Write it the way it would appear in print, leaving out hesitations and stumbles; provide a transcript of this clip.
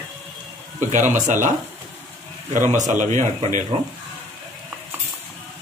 இப்போ கரம் மசாலாவையும் ஆட் பண்ணிடுறோம்.